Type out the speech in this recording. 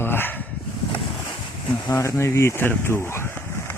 Гарний вітер дув.